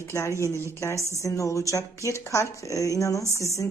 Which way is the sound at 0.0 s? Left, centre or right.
Left.